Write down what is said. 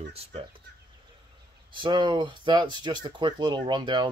Expect. So that's just a quick little rundown.